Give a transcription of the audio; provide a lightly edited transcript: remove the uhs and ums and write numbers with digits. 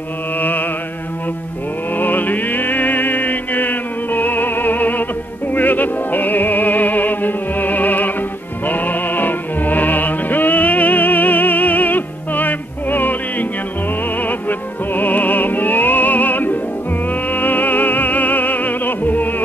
I'm falling in love with someone, someone girl. I'm falling in love with someone. And